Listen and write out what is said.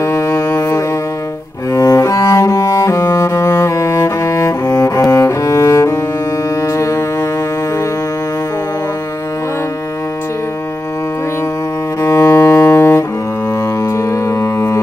3. 2, 3, 4, 1, 2, 3, 2,